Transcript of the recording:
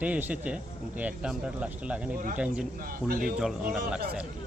এসেছে, কিন্তু একটা আমরা লাস্টে লাগানি, দুইটা ইঞ্জিন ফুললি জল আমরা লাগছে আর কি।